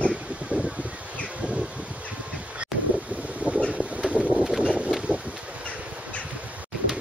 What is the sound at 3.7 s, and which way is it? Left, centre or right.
Vehicle, right.